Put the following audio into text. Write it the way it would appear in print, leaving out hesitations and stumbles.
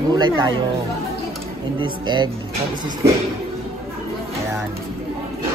Gulay tayo. In this egg. What is this egg? Ayan.